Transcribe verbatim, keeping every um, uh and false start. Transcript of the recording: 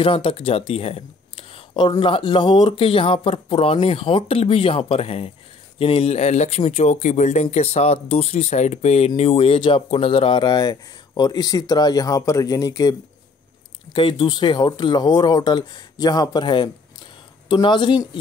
तक जाती है। और लाहौर के यहाँ पर पुराने होटल भी यहाँ पर हैं, यानी लक्ष्मी चौक की बिल्डिंग के साथ दूसरी साइड पे न्यू एज आपको नज़र आ रहा है। और इसी तरह यहाँ पर यानी कि कई दूसरे होटल, लाहौर होटल यहाँ पर है। तो नाज़रीन।